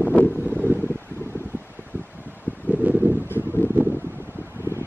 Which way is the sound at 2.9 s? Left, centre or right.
Right.